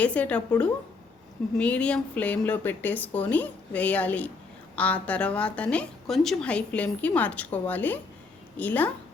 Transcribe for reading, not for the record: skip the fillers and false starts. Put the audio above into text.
వేసేటప్పుడు మీడియం ఫ్లేమ్లో పెట్టేసుకొని వేయాలి. ఆ తర్వాతనే కొంచెం హై ఫ్లేమ్కి మార్చుకోవాలి. ఇలా.